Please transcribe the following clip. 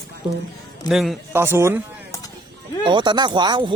1-0โอ้ตัดหน้าขวาโอ้โห